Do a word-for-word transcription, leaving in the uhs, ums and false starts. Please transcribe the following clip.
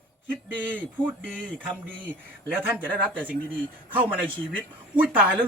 คิดดีพูดดีทำดี แล้วท่านจะได้รับแต่สิ่งดีๆ เข้ามาในชีวิต อุ้ยตายแล้ว